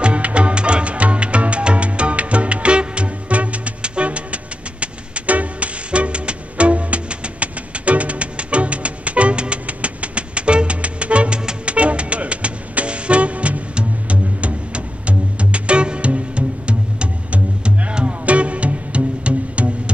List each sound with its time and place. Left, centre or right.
0.0 s music: right